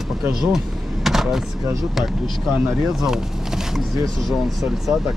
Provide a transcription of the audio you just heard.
Покажу, расскажу. Так, лучка нарезал. Здесь уже он сальца так.